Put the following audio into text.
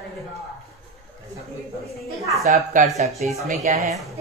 सब कर सकते हैं। इसमें क्या है?